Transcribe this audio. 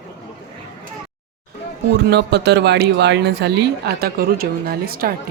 पूर्ण पतरवाडी वाळणं झाली, आता करू जेवणाले स्टार्टिंग.